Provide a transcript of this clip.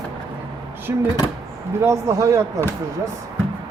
Şimdi biraz daha yaklaştıracağız.